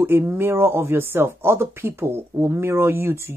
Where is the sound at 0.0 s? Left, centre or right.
Right.